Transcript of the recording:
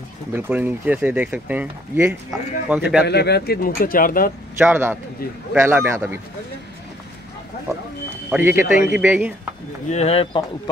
बिल्कुल नीचे से देख सकते हैं। ये कौन से ब्यात के? ब्यात के मुँह से 4 दांत। 4 दांत जी, पहला ब्यात अभी। और ये कितने इनकी ब्याई है? ये है।